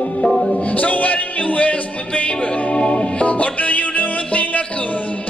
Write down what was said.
So why didn't you ask me, baby? Or do you think I could?